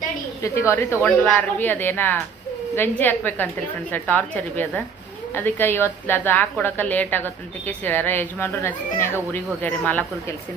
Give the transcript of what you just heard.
ಜೊತೆಗೆ ಅವ್ರಿಗೆ ತೊಗೊಂಡಲ್ಲ ಅರ್ಬಿ, ಅದೇನ ಗಂಜಿ ಹಾಕ್ಬೇಕಂತ್ರಿ ಫ್ರೆಂಡ್ಸ್, ಟಾರ್ಚ್ ಅರ್ಬಿ ಅದ. ಅದಕ್ಕೆ ಇವತ್ತು ಅದು ಹಾಕಿ ಕೊಡೋಕೆ ಲೇಟ್ ಆಗುತ್ತಂತ ಕೇಸಿ ಹೇಳ್ಯಾರ. ಯಜಮಾನ್ರು ನಸಿಕಿನ್ಯಾಗ ಊರಿಗೆ ಹೋಗ್ಯಾರ ಮಾಲಾಪುರ ಕೆಲ್ಸಿನ.